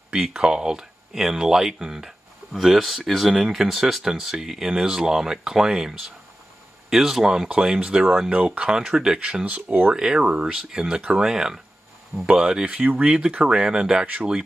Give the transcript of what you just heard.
be called enlightened? This is an inconsistency in Islamic claims. Islam claims there are no contradictions or errors in the Quran. But if you read the Quran and actually